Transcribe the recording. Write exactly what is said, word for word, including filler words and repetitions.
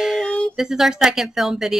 This is our second film video.